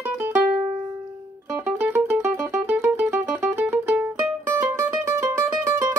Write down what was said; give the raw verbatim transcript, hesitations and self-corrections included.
(no speech)